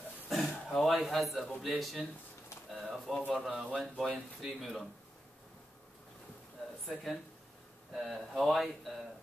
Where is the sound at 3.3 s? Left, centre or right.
Centre.